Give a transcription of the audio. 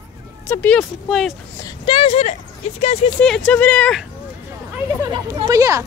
It's a beautiful place. There's it. If you guys can see it, it's over there. But yeah.